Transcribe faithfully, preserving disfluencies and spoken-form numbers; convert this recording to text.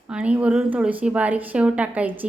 आणि वरून थोडीशी बारीक शेव टाकायची.